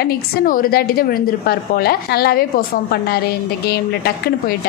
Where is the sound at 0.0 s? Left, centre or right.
Left.